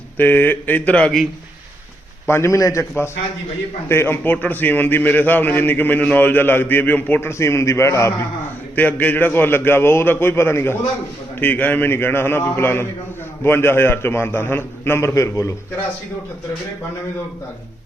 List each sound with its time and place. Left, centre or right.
0.2 s a man's voice: left
0.9 s a man's voice: centre
2.2 s a man's voice: left
3.8 s a man's voice: left
8.7 s a man's voice: left